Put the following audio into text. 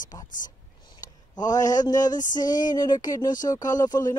Spots. I have never seen an echidna so colorful in